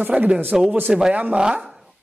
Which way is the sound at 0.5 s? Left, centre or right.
Centre.